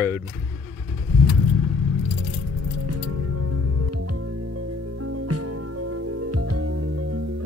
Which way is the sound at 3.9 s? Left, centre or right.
Right.